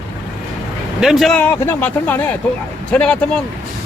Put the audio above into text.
냄새가 그냥 맡을만해. 전에 같으면.